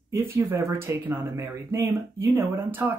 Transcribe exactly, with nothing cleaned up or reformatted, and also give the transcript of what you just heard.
If you've ever taken on a married name, you know what I'm talking